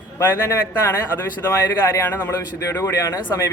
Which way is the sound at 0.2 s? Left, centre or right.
Left.